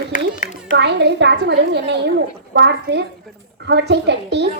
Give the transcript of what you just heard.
காயங்களில் திராட்சை மதுவும் எண்ணெயையும் வார்த்து அவற்றை கட்டி.